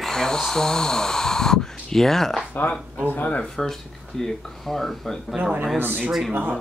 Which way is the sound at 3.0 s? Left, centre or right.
Left.